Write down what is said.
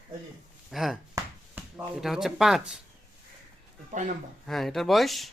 হ্যাঁ, এটা হচ্ছে 5। 5 নাম্বার। হ্যাঁ, এটার বয়স?